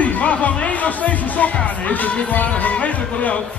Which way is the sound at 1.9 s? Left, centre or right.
Left.